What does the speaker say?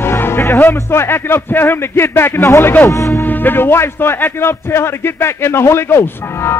If your husband start acting up, tell him to get back in the Holy Ghost. If your wife start acting up, tell her to get back in the Holy Ghost.